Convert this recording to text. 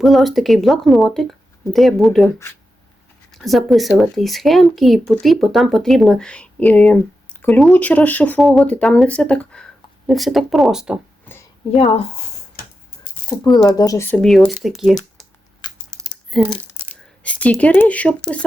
Купила ось такий блокнотик, де буду записувати і схемки, і пути, бо там потрібно і ключ розшифровувати, там не все так просто. Я купила даже собі ось такі стікери, щоб писати.